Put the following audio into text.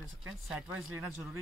ले सकते हैं। सेट वाइज लेना जरूरी।